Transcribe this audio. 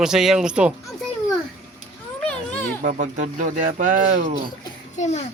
Unsa iyang gusto? Sige pa pagtudlo diha pa. Sima.